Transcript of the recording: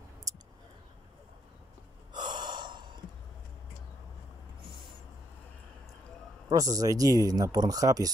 Просто зайди на Pornhub, если.